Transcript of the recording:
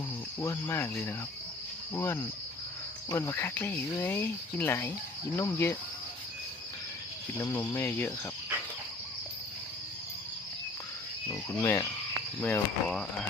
อ้วนมากเลยนะครับ อ้วน อ้วนมาคักเลยเว้ยกินหลาย กินนมเยอะ กินน้ำนมแม่เยอะครับ โอ้คุณแม่ คุณแม่ขออาหาร